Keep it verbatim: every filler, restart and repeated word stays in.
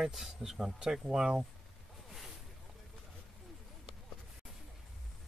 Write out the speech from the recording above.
This is gonna take a while.